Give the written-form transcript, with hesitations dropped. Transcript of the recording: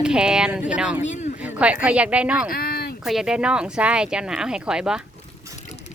แคนพี่น้อง ข่อยอยากได้น้อง ข่อยอยากได้น้องชายเจ้าน่ะเอาให้ข่อยบ่